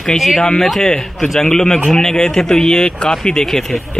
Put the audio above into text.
कैंची धाम में थे तो जंगलों में घूमने गए थे तो ये काफ़ी देखे थे।